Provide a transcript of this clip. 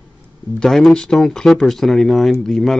Diamond Stone Clippers to 99, the